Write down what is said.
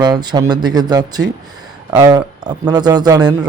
সামনের দিকে যাচ্ছি। আর আপনারা যারা জানেন,